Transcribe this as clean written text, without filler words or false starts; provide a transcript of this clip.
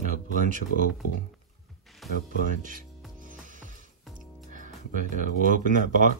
A bunch of opal. A bunch. But we'll open that box.